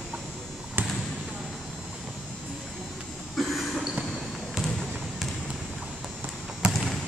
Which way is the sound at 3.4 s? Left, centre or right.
Centre.